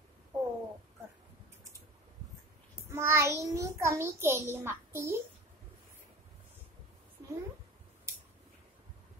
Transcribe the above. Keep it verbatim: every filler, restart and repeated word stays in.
हो कर. मग आईनी कमी केली माती. हम्म.